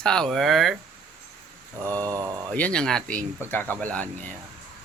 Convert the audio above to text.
Tower. Oh, yan yung ating pagkakabalaan ngayon.